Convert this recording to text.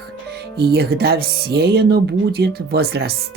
и егда всеяно будет, возрастает.